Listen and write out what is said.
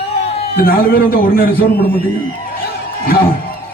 இந்த 4 பேர் வந்து ஒரு நேரம் சோறு போட மாட்டீங்க.